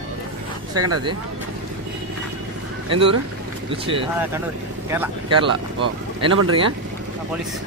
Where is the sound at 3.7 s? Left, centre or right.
Centre.